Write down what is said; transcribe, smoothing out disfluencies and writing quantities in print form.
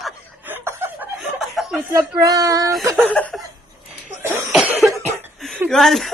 It's a prank.